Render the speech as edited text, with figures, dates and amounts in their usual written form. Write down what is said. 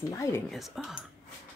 Lighting is, oh.